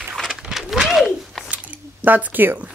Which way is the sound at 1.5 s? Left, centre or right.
Right.